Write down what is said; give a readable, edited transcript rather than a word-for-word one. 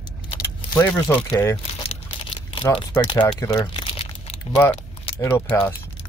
Flavor's okay. Not spectacular, but it'll pass.